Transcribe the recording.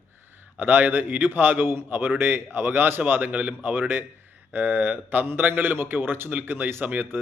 അതായത് ഇരുഭാഗവും അവരുടെ അവകാശവാദങ്ങളിലും അവരുടെ തന്ത്രങ്ങളിലുമൊക്കെ ഉറച്ചു നിൽക്കുന്ന ഈ സമയത്ത്.